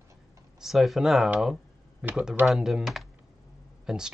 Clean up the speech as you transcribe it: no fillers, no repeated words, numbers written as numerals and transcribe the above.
So for now, we've got the random and